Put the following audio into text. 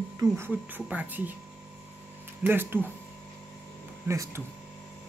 Tout, faut partir. Laisse tout. Laisse tout.